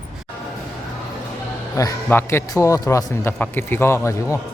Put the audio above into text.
네, 마켓 투어 들어왔습니다. 밖에 비가 와가지고.